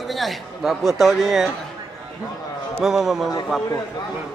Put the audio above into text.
វិញហើយ បាទពោះតូចវិញហ៎មើលមើលមើលមើលបាទពោះ។